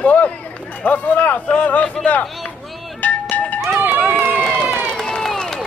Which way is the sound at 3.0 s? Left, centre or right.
Left.